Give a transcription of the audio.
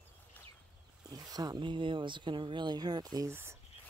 I thought maybe it was going to really hurt these.